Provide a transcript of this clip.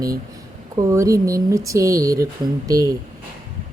కోరి నిన్ను చేరుకుంటే.